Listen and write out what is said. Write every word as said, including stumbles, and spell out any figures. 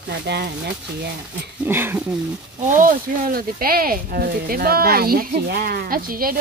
Là đa nhá chị à. Ô, chị là thì bé, là thì bé boy. Nhá chị à. Chị.